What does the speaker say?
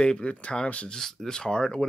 At times it's hard.